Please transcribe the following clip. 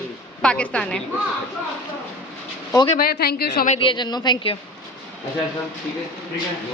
পাকিস্তানে। ওকে ভাইয়া, thank you সময় দেওয়ার জন্য, thank you. আচ্ছা, ঠিক আছে, ঠিক আছে।